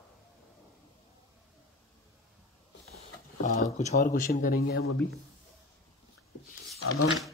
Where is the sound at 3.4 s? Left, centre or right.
Left.